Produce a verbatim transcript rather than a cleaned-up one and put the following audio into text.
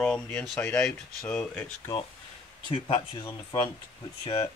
From the inside out, so it's got two patches on the front which uh,